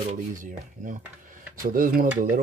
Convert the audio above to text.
Little easier, you know. So this is one of the little